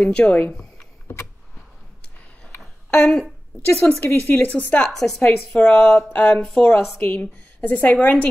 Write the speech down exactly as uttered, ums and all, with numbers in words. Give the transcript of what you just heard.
Enjoy. Um, just want to give you a few little stats, I suppose, for our, um, for our scheme. As I say, we're ending